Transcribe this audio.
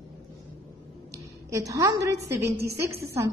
876.